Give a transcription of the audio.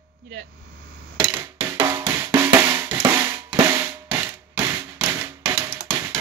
You do it.